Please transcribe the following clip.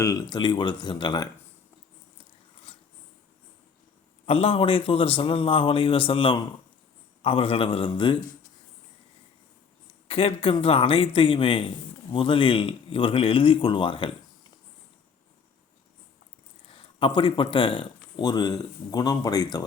தெளிவுபடுத்துகின்றன. அல்லாஹ்வுடைய தூதர் ஸல்லல்லாஹு அலைஹி வஸல்லம் அவர்களிடமிருந்து கேட்கின்ற அனைத்தையுமே முதலில் இவர்கள் எழுதி கொள்வார்கள். அப்படிப்பட்ட ஒரு குணம் படைத்தவர்.